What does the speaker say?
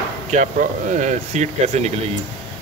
क्या सीट कैसे निकलेगी।